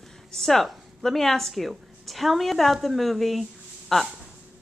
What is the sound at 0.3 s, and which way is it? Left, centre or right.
A woman's voice, centre.